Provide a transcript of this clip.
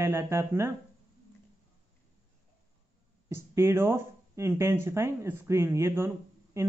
कहलाता है अपना speed of intensifying screen. ये दोनों, इन।